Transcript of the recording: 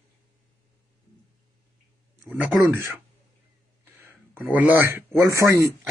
Won na kolon déjà. Kɔnɔ wallahi, wali fanyi.